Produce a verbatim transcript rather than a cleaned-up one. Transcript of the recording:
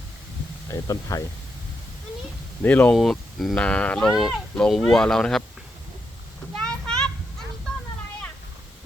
ไอ้ต้นไผ่ นี่ลงนาลงลงวัวเรานะครับ ยายครับ อันนี้ต้นอะไรอ่ะ